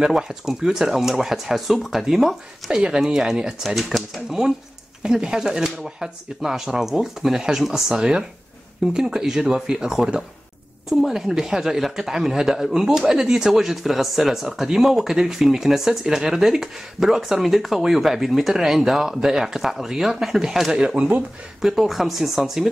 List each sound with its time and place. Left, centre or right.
0.0 s speech: centre